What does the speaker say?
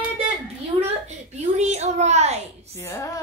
Beauty arrives. Yeah.